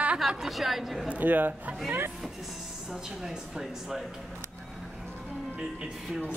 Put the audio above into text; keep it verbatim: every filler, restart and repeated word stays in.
Have to try to. Yeah. This is such a nice place. Like, it, it feels.